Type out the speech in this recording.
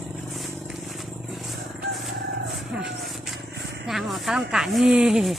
ย่างออกกำลังกายนี่